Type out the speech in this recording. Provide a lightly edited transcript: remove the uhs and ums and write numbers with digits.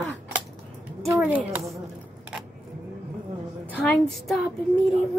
There it is. Time stop immediately.